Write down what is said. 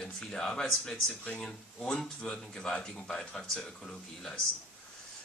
Viele Arbeitsplätze bringen und würden einen gewaltigen Beitrag zur Ökologie leisten.